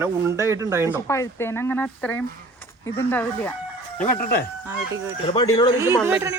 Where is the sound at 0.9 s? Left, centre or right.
Centre.